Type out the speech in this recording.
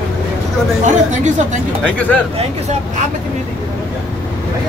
Thank you sir, thank you. Thank you sir. Thank you sir. आप।